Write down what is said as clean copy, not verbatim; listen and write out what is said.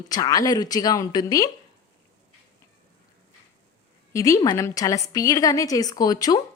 చాలా రుచిగా ఉంటుంది. ఇది మనం చాలా స్పీడ్గానే చేసుకోవచ్చు.